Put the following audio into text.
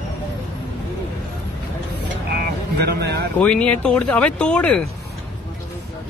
गरम है यार। कोई नहीं है, तोड़ दे। अबे तोड़।